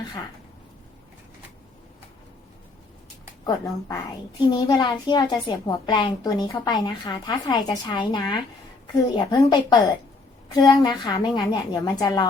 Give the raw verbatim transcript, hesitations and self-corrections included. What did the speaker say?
ค่ะ กดลงไป ทีนี้เวลาที่เราจะเสียบหัวแปรงตัวนี้เข้าไปนะคะ ถ้าใครจะใช้นะ คืออย่าเพิ่งไปเปิดเครื่องนะคะ ไม่งั้นเนี่ยเดี๋ยวมันจะร้อน